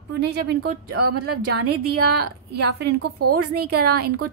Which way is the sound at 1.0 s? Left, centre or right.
Right.